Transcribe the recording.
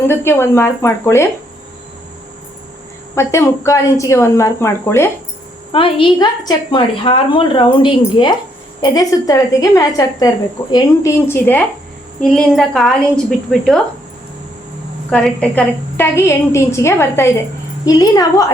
ಒಂದಕ್ಕೆ ಒಂದು ಮಾರ್ಕ್ ಮಾಡ್ಕೊಳ್ಳಿ, ಮತ್ತು 3/4 ಇಂಚಿಗೆ ಒಂದು ಮಾರ್ಕ್ ಮಾಡ್ಕೊಳ್ಳಿ. ಈಗ ಚೆಕ್ ಮಾಡಿ, ಆರ್ಮ್ಹೋಲ್ ರೌಂಡಿಂಗ್ಗೆ ಎದೆ ಸುತ್ತಳತೆಗೆ ಮ್ಯಾಚ್ ಆಗ್ತಾ ಇರಬೇಕು. 8 ಇಂಚಿದೆ, ಇಲ್ಲಿಂದ 1/4 ಇಂಚ್ ಬಿಟ್ಬಿಟ್ಟು ಕರೆಕ್ಟಾಗಿ 8 ಇಂಚಿಗೆ ಬರ್ತಾ ಇದೆ. ಇಲ್ಲಿ ನಾವು.